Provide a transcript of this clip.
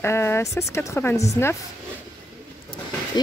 16,99.